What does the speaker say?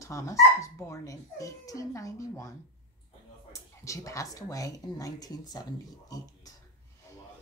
Thomas was born in 1891 and she passed away in 1978.